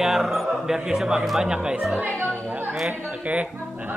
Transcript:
Biar viewsnya makin banyak guys. Ya, oke. Nah.